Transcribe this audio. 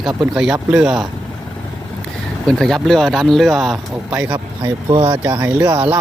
ครับเพิ่นขยับเรือ เพิ่นขยับเรือดันเรือออกไปครับให้เพื่อจะให้เรือล